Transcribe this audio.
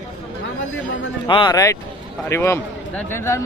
Right, Hari Om.